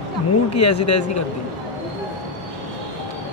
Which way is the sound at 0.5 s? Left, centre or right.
Left.